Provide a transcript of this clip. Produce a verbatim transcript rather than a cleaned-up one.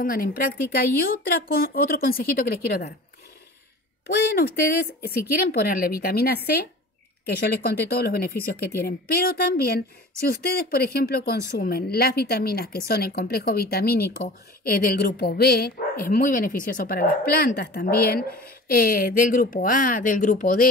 Pongan en práctica. Y otra, otro consejito que les quiero dar. Pueden ustedes, si quieren ponerle vitamina C, que yo les conté todos los beneficios que tienen, pero también si ustedes, por ejemplo, consumen las vitaminas que son el complejo vitamínico eh, del grupo B, es muy beneficioso para las plantas también, eh, del grupo A, del grupo D.